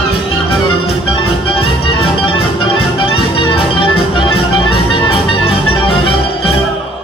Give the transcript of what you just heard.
(no speech)